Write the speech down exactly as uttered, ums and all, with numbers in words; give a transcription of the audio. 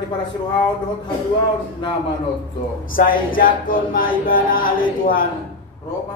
Para siruhaon dohot haduaon na manotto. Sai jakon maibana ale Tuhan. Roma.